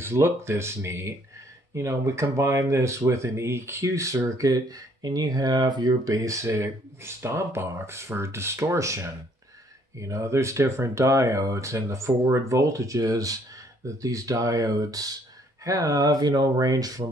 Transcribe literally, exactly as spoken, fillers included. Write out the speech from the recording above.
Look this neat. You know, we combine this with an E Q circuit and you have your basic Stompbox for distortion. You know, there's different diodes, and the forward voltages that these diodes have, you know, range from